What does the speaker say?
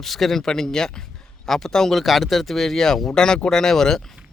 Subscribe பண்ணிக்கங்க. அப்போ தான் உங்களுக்கு அடுத்தடுத்த வீடியோ உடனுக்குடனே வரும்.